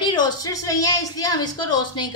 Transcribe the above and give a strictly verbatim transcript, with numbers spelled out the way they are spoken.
Roasted सेवइयाँ हैं इसलिए हम इसको रोस्ट नहीं।